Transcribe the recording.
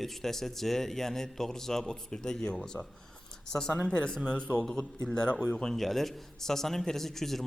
3-də isə C, yəni doğru cavab 31-də Y olacaq. Sasani İmperiyası mövcud olduğu illərə uyğun gəlir. Sasani İmperiyası.